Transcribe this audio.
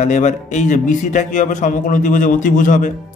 তাহলে এবার এই যে বিসিটা কী হবে? সমকোণী ত্রিভুজে অতিভুজ হবে।